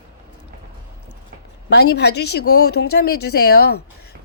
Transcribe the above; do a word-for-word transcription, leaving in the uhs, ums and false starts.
많이 봐주시고 동참해주세요.